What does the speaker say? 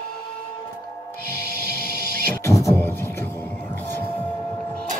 The bodyguard.